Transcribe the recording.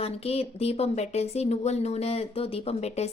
దీపం పెట్టేసి నువ్వుల నూనెతో దీపం పెట్టేసి.